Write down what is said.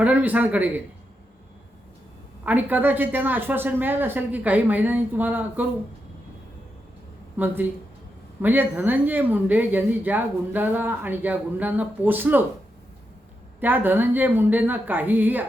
फडणवीसांकडे गेले आणि कदाचित त्यांना आश्वासन मिळालं असेल की काही महिन्यांनी तुम्हाला करू मंत्री. म्हणजे धनंजय मुंडे ज्यांनी ज्या गुंडाला आणि ज्या गुंडांना पोसलं त्या धनंजय मुंडेंना काहीही.